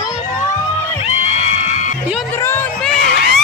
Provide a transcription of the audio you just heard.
Yung drone, be!